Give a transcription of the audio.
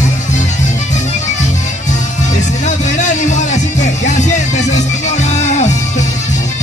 Y si no traen ánimo, ahora sí que ya siéntese, señora.